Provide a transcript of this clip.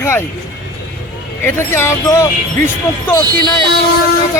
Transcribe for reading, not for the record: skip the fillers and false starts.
খাই, এটা কি আদৌ বিষমুক্ত কি না? এটা আমাদের।